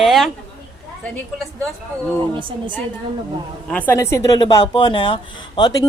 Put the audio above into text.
San Nicolas Dos po. San Isidro Lubao. Ah, San Isidro Lubao po, no? O, tignan.